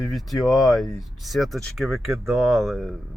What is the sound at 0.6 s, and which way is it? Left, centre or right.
Speech, centre.